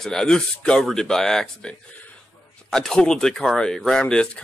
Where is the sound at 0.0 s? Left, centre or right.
Centre.